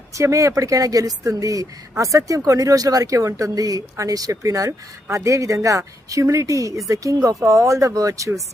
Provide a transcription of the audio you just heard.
సత్యమే ఎప్పటికైనా గెలుస్తుంది, అసత్యం కొన్ని రోజుల వరకే ఉంటుంది అనేసి చెప్పినారు. అదేవిధంగా humility is the king of all the virtues.